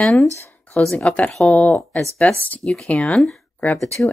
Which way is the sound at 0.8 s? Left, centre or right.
Centre.